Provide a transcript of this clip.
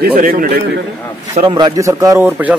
जी sir, एक minute, एक minute. Sir, हम राज्य सरकार और प्रशासन।